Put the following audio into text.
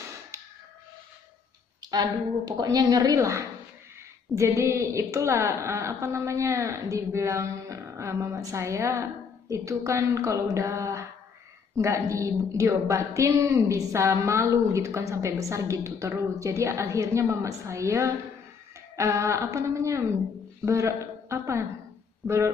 Aduh, pokoknya ngeri lah. Jadi itulah apa namanya, dibilang mama saya itu kan kalau udah nggak diobatin bisa malu gitu kan, sampai besar gitu terus. Jadi akhirnya mama saya apa namanya ber apa.